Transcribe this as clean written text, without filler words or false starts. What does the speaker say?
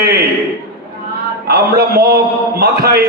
আমরা মব মাথায়।